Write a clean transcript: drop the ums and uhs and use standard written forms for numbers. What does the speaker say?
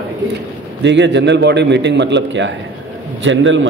देखिए, general body meeting मतलब क्या है? जनरल।